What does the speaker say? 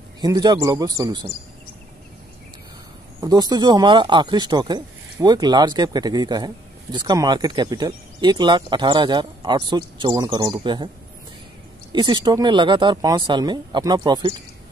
Hinduja global solution. और दोस्तों, जो हमारा आखिरी स्टॉक है वो एक large cap category का है, जिसका मार्केट कैपिटल 1,18,854 करोड़ रुपए है। इस स्टॉक ने लगातार 5 साल में अपना प्रॉफिट